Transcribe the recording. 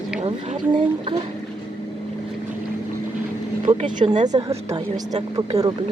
Гарненько. Поки що не загортаю, ось так поки роблю.